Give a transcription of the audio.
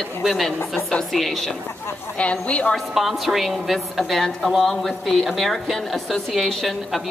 Women's Association. And we are sponsoring this event along with the American Association of